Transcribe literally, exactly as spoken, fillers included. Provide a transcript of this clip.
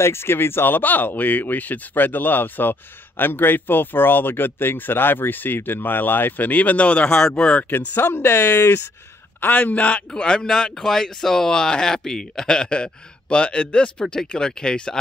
Thanksgiving's all about. We, we should spread the love. So I'm grateful for all the good things that I've received in my life. And even though they're hard work, and some days I'm not, I'm not quite so uh, happy. But in this particular case,